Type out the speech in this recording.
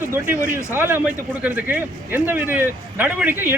தொட்டி வரையும் சாலை அமைத்து கொடுக்கறதுக்கு எந்தவித நடவடிக்கை.